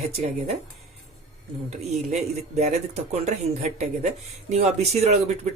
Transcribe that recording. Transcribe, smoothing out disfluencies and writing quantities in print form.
ಹೆಚ್ಚಿಗಾಗ್ಯದ ನೋಡ್ರಿ. ಈಗಲೇ ಇದಕ್ಕೆ ಬೇರೆದಕ್ಕೆ ತಕೊಂಡ್ರೆ ಹಿಂಗೆ ಗಟ್ಟಿಯಾಗ್ಯದ. ನೀವು ಆ ಬಿಸಿದ್ರೊಳಗೆ ಬಿಟ್ಬಿಟ್ಟು.